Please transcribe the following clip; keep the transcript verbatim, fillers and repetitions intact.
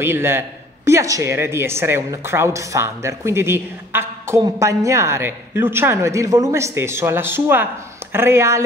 Il piacere di essere un crowdfunder, quindi di accompagnare Luciano ed il volume stesso alla sua reale.